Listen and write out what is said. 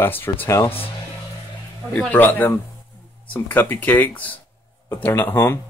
Bastard's house. We brought them some cuppie cakes, but they're not home.